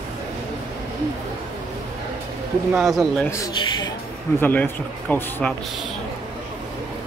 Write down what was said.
Tudo na Asa Leste. Asa Leste, calçados.